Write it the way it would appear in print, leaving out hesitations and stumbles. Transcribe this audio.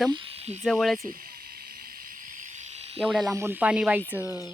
एकदम जवळच आहे. एवढ्या लांबून पाणी व्हायचं.